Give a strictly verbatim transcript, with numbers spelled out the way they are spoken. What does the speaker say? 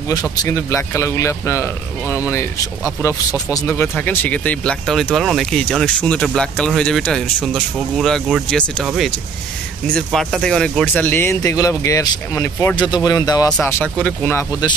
সবচেয়ে কিন্তু ব্ল্যাক কালারগুলো আপনার মানে আপুরা পছন্দ করে থাকেন, সেক্ষেত্রে এই ব্ল্যাকটাও নিতে পারেন অনেকেই। যে অনেক সুন্দর একটা ব্ল্যাক কালার হয়ে যাবে এটা, সুন্দর ফগুরা গর্জিয়াস এটা হবে। এই যে নিজের পার্টটা থেকে অনেক গর্জিয়াস, আর লেন্থ এগুলো গ্যাস মানে পর্যাপ্ত পরিমাণ দেওয়া আছে। আশা করে কোনো আপুদের।